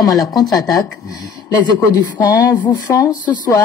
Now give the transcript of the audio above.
À la contre-attaque. Les Échos du Front vous font ce soir.